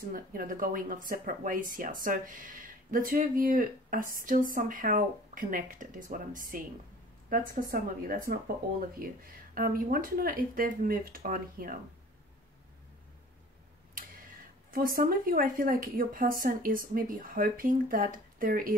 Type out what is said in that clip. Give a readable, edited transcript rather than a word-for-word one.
In the, you know, the going of separate ways here. So the two of you are still somehow connected is what I'm seeing. That's for some of you. That's not for all of you. You want to know if they've moved on here. For some of you, I feel like your person is maybe hoping that there